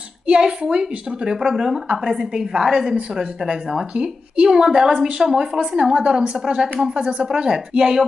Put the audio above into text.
E aí fui, estruturei o programa, apresentei várias emissoras de televisão aqui, e uma delas me chamou e falou assim: não, adoramos seu projeto e vamos fazer o seu projeto. E aí eu